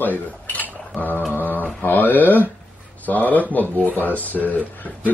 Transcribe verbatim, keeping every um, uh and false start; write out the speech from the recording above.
طيبة. آه هاي صارت مضبوطة هسه.